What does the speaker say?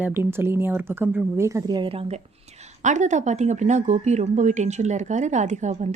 அப்படின்னு சொல்லி இனியா ஒரு பக்கம் ரொம்பவே கதறி அழுறாங்க. அடுத்ததாக பார்த்தீங்க அப்படின்னா கோபி ரொம்பவே டென்ஷனில் இருக்காரு. ராதிகா வந்து